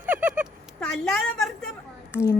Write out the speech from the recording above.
തല്ലാതെ പറഞ്ഞ.